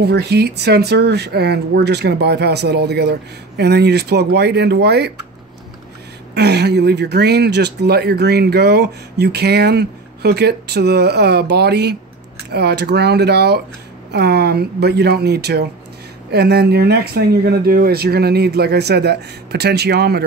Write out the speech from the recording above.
Overheat sensors, and we're just going to bypass that altogether. And then you just plug white into white. You leave your green, just let your green go. You can hook it to the body to ground it out, but you don't need to. And then your next thing you're going to do is you're going to need, like I said, that potentiometer.